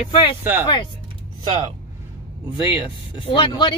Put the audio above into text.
First. So this is what